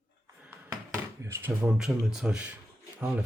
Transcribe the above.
Jeszcze włączymy coś, ale